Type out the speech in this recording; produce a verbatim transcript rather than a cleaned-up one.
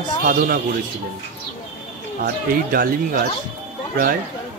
সাধনা করেছিলেন। আর এই ডালিম গাছ প্রায়।